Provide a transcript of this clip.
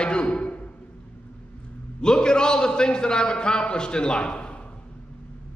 Do. Look at all the things that I've accomplished in life.